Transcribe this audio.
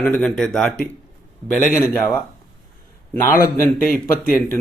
12 ಗಂಟೆ ದಾಟಿ ಬೆಳಗಿನ ಜಾವ 4 ಗಂಟೆ 28.